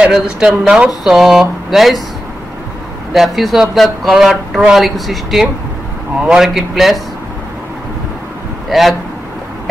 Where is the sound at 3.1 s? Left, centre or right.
Centre.